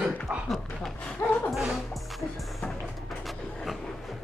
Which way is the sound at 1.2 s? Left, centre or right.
Left.